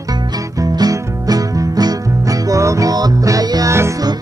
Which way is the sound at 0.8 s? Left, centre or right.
Right.